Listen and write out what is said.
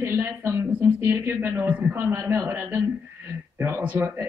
Til de som styrer klubben og som kan være med å redde den? Ja, altså.